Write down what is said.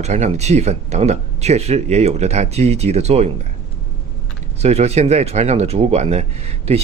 船上的气氛等等，确实也有着它积极的作用的。所以说，现在船上的主管呢，对。